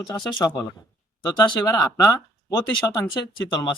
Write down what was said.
চাষের সফলতা। তো চাষি এবার আপনারা প্রতি শতাংশে চিতল মাছ।